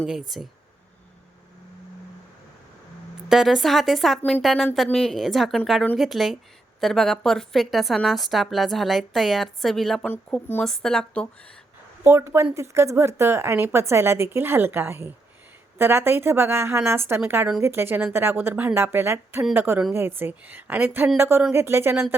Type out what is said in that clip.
घ्यायचे. तर 6 ते 7 मिनटानंतर मी झाकण काढून घेतलं आहे. तर बघा, परफेक्ट असा नाश्ता आपला झाला आहे तयार. चवीला पण खूप मस्त लागतो, पोट पण तितकंच भरतं आणि पचायला देखील हलका आहे. तर आता इथं बघा, हा नाश्ता मी काढून घेतल्याच्या नंतर अगोदर भांडं आपल्याला थंड करून घ्यायचं आहे आणि थंड करून घेतल्याच्या नंतर.